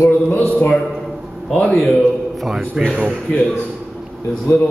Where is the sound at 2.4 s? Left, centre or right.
Centre.